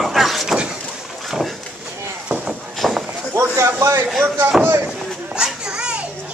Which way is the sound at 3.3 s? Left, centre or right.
Right.